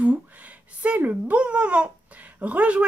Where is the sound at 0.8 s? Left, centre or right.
Right.